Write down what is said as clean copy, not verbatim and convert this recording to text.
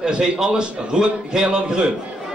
Is hie alles roead, gael en greun.